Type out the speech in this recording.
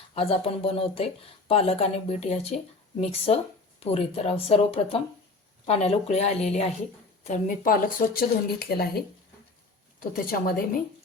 आज आपण बनवते पालक आणि बीट याची मिक्स पुरी. तर सर्वप्रथम पाण्याला उकळी आलेली आहे, तर मी पालक स्वच्छ धुवून घेतलेला आहे, तो त्याच्यामध्ये मी.